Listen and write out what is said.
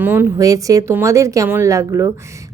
কেমন হয়েছে, তোমাদের কেমন লাগলো?